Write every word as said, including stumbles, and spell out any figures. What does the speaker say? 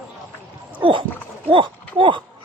Oh, oh, oh.